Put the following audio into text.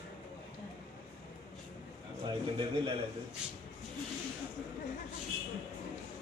വായിക്കേണ്ടിയിരുന്നില്ല അല്ലേ ഇത്?